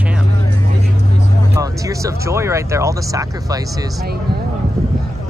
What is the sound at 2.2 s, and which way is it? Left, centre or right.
Speech, centre.